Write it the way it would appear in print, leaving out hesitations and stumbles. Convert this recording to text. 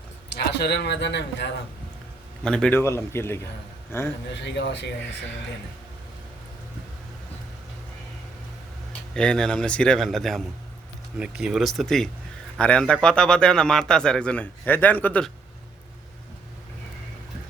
আসরের ময়দানে আমি খারাপ। মানে ভিডিও করলাম কি লেগে? হ্যাঁ, এই নেন আপনি সিরে ভ্যানটা দেখামু, মানে কি পরিস্থিতি। আর এনতা কথা বাদে না মারতা আছে আরেকজনে। হে দেন কদ্দুর।